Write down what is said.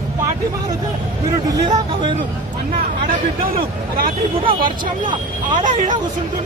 Party మారుతే మీరు ఢిల్లీ దాకా పోయారు అన్న. ఆడబిడ్డలు రాత్రిపూట వర్షంలో ఆడ ఈడ కూర్చుంటున్నారు.